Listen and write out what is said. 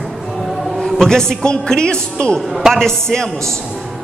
Porque se com Cristo padecemos,